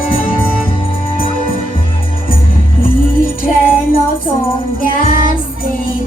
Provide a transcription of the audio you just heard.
Liczę nocą gwiazdy.